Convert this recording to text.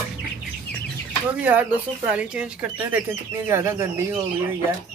तो अभी यार दोस्तों पराली चेंज करते हैं, देखें कितनी ज़्यादा गंदी हो गई है।